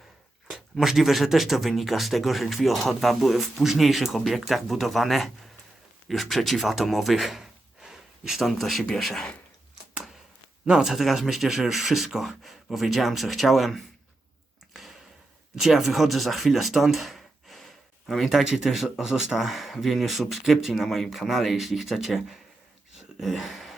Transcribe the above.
Możliwe, że też to wynika z tego, że drzwi OH2 były w późniejszych obiektach budowane, już przeciwatomowych, i stąd to się bierze. No, to teraz myślę, że już wszystko powiedziałem, co chciałem. Gdzie ja wychodzę za chwilę stąd. Pamiętajcie też o zostawieniu subskrypcji na moim kanale, jeśli chcecie.